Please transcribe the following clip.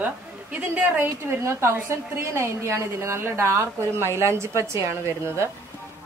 ഇതിന്റെ റേറ്റ് വരുന്നത് 1390 ആണ്. ഇതിന്റെ നല്ല ഡാർക്ക് ഒരു മൈലാഞ്ചി പച്ചയാണ് വരുന്നത്.